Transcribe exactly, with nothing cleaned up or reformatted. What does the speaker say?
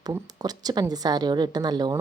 ഉപ്പും കുറച്ച് പഞ്ചസാരയോടെ ഇട്ട് നല്ലോണം.